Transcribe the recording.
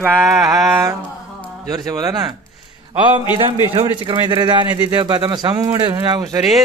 स्वाहा। जोर से बोला ना। ओम इदं विष्णु चक्रमेन्द्रदाने दिव्य पदम समुमुड।